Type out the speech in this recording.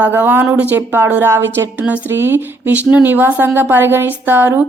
భగవానుడు చెప్పాడు. రావి చెట్టును శ్రీ విష్ణు నివాసంగా పరిగణిస్తారు.